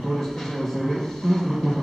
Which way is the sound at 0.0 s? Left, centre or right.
Centre.